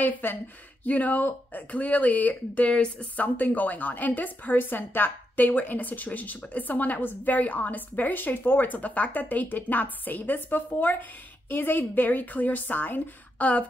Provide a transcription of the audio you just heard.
And, you know, clearly there's something going on. And this person that they were in a situationship with is someone that was very honest, very straightforward. So the fact that they did not say this before is a very clear sign of